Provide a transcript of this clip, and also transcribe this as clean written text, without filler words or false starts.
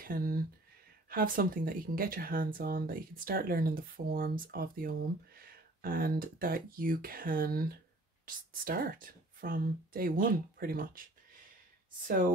Can have something that you can get your hands on, that you can start learning the forms of the Ogham, and that you can just start from day one pretty much. So.